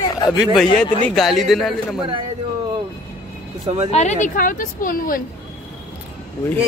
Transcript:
अभी भैया इतनी गाली देने वाले ना मन। तो समझ अरे दिखाओ तो स्पून वून।